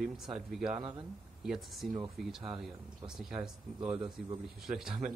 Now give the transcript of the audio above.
Lebzeit Veganerin, jetzt ist sie nur noch Vegetarierin, was nicht heißen soll, dass sie wirklich ein schlechter Mensch